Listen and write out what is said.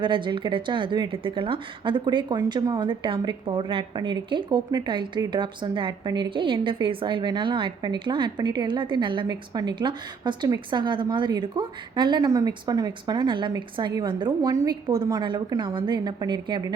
Gel கிடைச்சா அதுவும் எடுத்துக்கலாம். அது கூட கொஞ்சமாக வந்து turmeric powder add பண்ணியிருக்கேன். Coconut oil 3 drops வந்து ஆட் பண்ணியிருக்கேன். எந்த ஃபேஸ் ஆயில் வேணாலும் ஆட் பண்ணிக்கலாம். ஆட் பண்ணிவிட்டு எல்லாத்தையும் நல்லா மிக்ஸ் பண்ணிக்கலாம். ஃபஸ்ட்டு மிக்ஸ் ஆகாத மாதிரி இருக்கும். நல்லா நம்ம மிக்ஸ் பண்ண மிக்ஸ் பண்ண நல்லா மிக்ஸ் ஆகி வந்துடும். 1 வீக் போதுமான அளவுக்கு நான் வந்து என்ன பண்ணியிருக்கேன் அப்படின்னா